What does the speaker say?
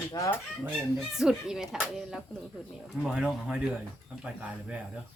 บ่เห็นเด้ สุดอีแม่เฒ่านี่เราก็หนูสุดนี่ มันบอกให้ลงเอาห้อยเดือยมันไปไกลเลยแว่เด้อ